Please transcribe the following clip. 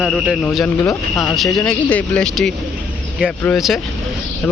রুটের নৌযানগুলো, আর সেই জন্যই কিন্তু এই প্লেসটি গ্যাপ রয়েছে।